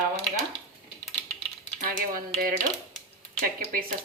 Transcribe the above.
ಲವಂಗ, ಹಾಗೆ ಒಂದೆರಡು ಚಕ್ಕೆ ಪೀಸಸ್.